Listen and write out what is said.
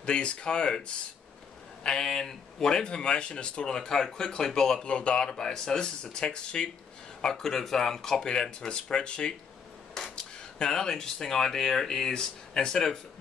these codes, and what information is stored on the code, quickly build up a little database. So this is a text sheet. I could have copied that into a spreadsheet. Now another interesting idea is, instead of